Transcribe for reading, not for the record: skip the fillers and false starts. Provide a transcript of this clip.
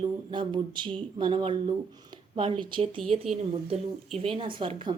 నా బుజ్జి, మనవళ్ళు, వాళ్ళిచ్చే తీయ తీయని ముద్దులు, ఇవే నా స్వర్గం.